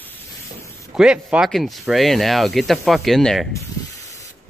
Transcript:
Quit fucking spraying out. Get the fuck in there.